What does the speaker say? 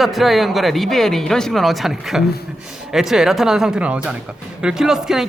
트라이앵글의 리베리 이런 식으로 나오지 않을까. 애초에 에라타 나는 상태로 나오지 않을까. 그리고 킬러 스캔.